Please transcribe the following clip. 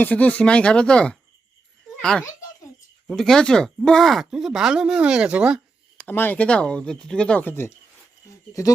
শুধু সিমাই খাবে তো? আর রুটি খেয়েছো? বাহ, তুমি তো ভালো মেয়ে হয়ে গেছো গো। মা, একে দাও, তিতুকে দাও খেতে। তিতু।